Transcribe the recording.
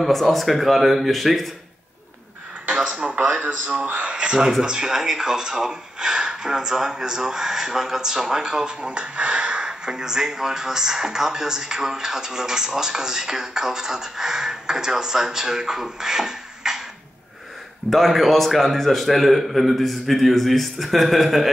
Was Oscar gerade mir schickt. Lass mal beide so zeigen, was wir eingekauft haben. Und dann sagen wir so, wir waren gerade zusammen einkaufen und wenn ihr sehen wollt, was Tapia sich geholt hat oder was Oscar sich gekauft hat, könnt ihr auf seinem Channel gucken. Danke, Oscar, an dieser Stelle, wenn du dieses Video siehst.